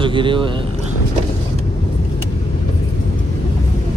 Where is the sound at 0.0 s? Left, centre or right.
Centre.